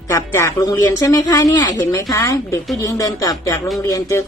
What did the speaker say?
กลับจากโรงเรียนใช่ไหมคะเนี่ยเห็นไหมคะ เด็กผู้หญิงเดินกลับจากโรงเรียนเจอ